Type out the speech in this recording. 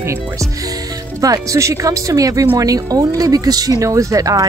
Paint Horse. But so she comes to me every morning only because she knows that I